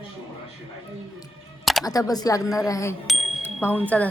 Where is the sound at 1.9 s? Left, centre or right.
Centre.